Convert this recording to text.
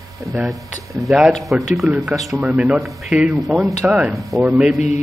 that that particular customer may not pay you on time, or maybe